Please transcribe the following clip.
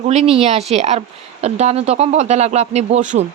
নিয়ে আসে। আর দানু তখন বলতে লাগলো, আপনি বসুন।